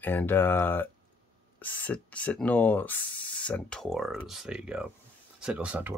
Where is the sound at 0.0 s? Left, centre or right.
Centre.